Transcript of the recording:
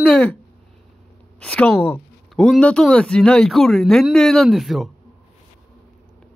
齢。しかも、女友達いないイコール年齢なんですよ。